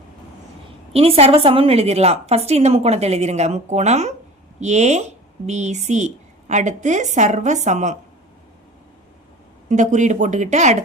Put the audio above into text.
இனி சர்வசமம்னு எழுதிடலாம். ஃபர்ஸ்ட் இந்த முக்கோணத்தை எழுதிருங்க. முக்கோணம் ABC. அடுத்து சர்வசமம் இந்த குறியீடு போட்டுக்கிட்டு அடுத்து.